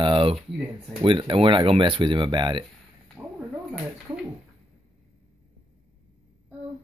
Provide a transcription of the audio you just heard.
No. You didn't say that. We're not going to mess with him about it. I want to know about it. It's cool.